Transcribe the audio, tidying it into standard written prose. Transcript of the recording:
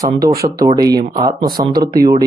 സന്തോഷത്തോടെയും ആത്മസംതൃപ്തിയോടെയും.